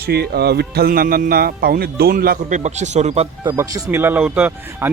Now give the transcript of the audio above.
विठ्ठल नानांना 1.75 लाख रुपये बक्षीस स्वरूपात बक्षीस मिळालं होतं आणि.